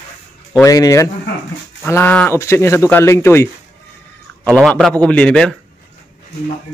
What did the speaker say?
Oh, yang ini kan? Alah, offsetnya satu kaleng coy. Alamak, berapa kau beli ini, Per?